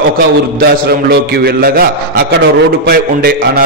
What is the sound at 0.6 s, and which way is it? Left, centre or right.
A man's voice, right.